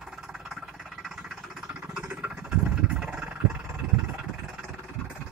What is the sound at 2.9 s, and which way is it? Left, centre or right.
Vehicle, centre.